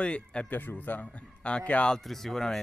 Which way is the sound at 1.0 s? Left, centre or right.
Centre.